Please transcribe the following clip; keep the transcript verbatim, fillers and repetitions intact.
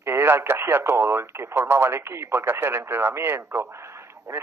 Que era el que hacía todo, el que formaba el equipo, el que hacía el entrenamiento. En